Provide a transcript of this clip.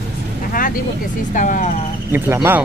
Ajá, dijo que sí estaba inflamado.